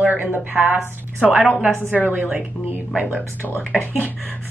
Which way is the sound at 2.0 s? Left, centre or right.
Right.